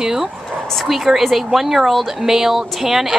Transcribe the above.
Squeaker is a 1-year-old male tan.